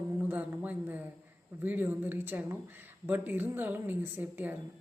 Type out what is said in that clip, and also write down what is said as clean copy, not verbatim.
முன்னுதாரணமாக இந்த வீடியோ வந்து ரீச் ஆகணும். பட் இருந்தாலும் நீங்கள் சேஃப்டியாக இருங்க.